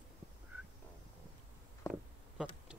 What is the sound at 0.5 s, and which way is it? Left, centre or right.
Frog, centre.